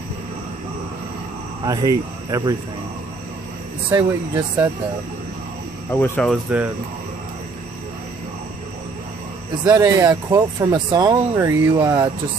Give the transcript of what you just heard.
I hate everything. Say what you just said, though. I wish I was dead. Is that a quote from a song, or are you just